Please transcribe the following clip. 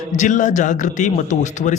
ಜಿಲ್ಲಾ ಜಾಗೃತಿ ಮತ್ತು ಉಸ್ತುವಾರಿ.